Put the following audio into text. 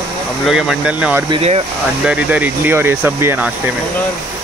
हम लोग ये मंडल ने और भी दिए अंदर, इधर इडली और ये सब भी है नाश्ते में।